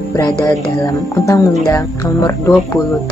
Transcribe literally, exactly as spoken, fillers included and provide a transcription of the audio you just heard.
Berada dalam Undang-Undang Nomor dua puluh.